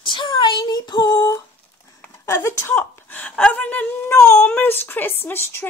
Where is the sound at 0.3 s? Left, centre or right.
Left.